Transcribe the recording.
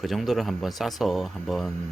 그 정도를 한번 싸서 한번.